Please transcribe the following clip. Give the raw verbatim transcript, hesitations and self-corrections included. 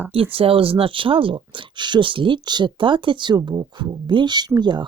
І це означало, що слід читати цю букву більш м'яко.